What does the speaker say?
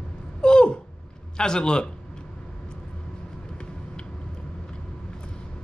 Ooh, how's it look?